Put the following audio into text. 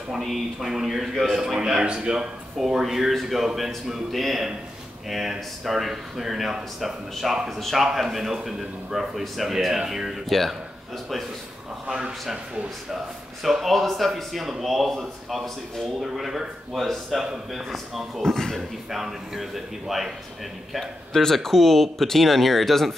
20, 21 years ago, something like that. 20 years ago. 4 years ago, Vince moved in and started clearing out the stuff in the shop because the shop hadn't been opened in roughly 17 years or something. This place was 100% full of stuff. So all the stuff you see on the walls that's obviously old or whatever was stuff of Vince's uncle's that he found in here that he liked and he kept. There's a cool patina in here. It doesn't